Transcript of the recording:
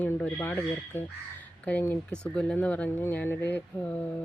ഉണ്ട് ഒരുപാട് പേർക്ക്. കാര്യം എനിക്ക് സുഖമില്ലെന്ന് പറഞ്ഞ് ഞാനൊരു.